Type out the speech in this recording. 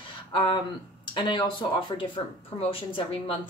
And I also offer different promotions every month.